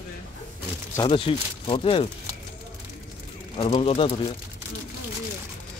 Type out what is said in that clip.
بصح هذا شيء ordinaire. Arabamız orada duruyor.